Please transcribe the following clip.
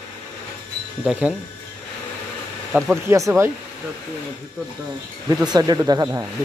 দেখেন। তারপর কি আছে ভাই? ভিতর সাইডে একটু দেখান। হ্যাঁ।